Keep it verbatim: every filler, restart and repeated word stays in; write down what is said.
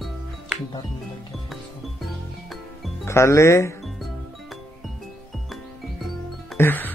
डर लग गया थोड़ा सा। खा ले।